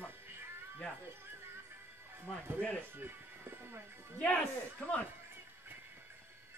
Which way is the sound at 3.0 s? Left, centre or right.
Right.